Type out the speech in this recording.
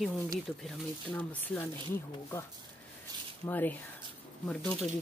होंगी तो फिर हमें इतना मसला नहीं होगा, हमारे मर्दों पे भी।